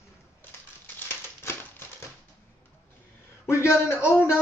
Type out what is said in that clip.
We've got an